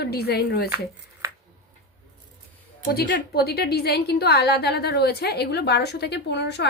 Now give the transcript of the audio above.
Design রয়েছে, প্রতিটা প্রতিটা ডিজাইন কিন্তু আলাদা আলাদা রয়েছে। এগুলো 1200 থেকে 1500।